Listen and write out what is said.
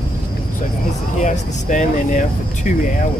So he has to stand there now for 2 hours.